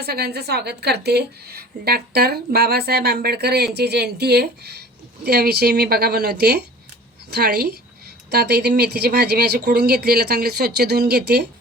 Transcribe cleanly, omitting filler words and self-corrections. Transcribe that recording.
सगळ्यांचं स्वागत करते. डॉक्टर बाबासाहेब आंबेडकर यांची जयंती आहे, त्याविषयी मी बघा बनवते थाळी. तर आता इथे मेथीची भाजी मी अशी खोडून घेतलेला, चांगली स्वच्छ धुवून घेते.